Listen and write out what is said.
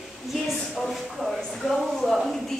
Yes, of course. Go along.